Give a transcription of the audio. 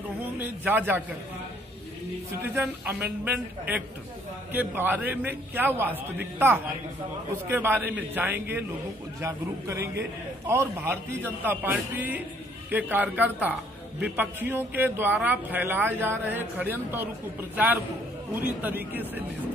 जगहों में जा जाकर के citizen amendment act के बारे में क्या वास्तविकता है उसके बारे में जाएंगे, लोगों को जागरूक करेंगे और भारतीय जनता पार्टी के कार्यकर्ता विपक्षियों के द्वारा फैलाए जा रहे षड्यंत्र और कुप्रचार को पूरी तरीके से।